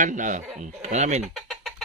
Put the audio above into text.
Panamin.